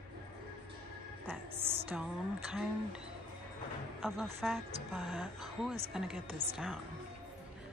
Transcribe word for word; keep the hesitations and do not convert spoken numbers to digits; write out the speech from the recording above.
That stone kind of effect, but who is gonna get this down?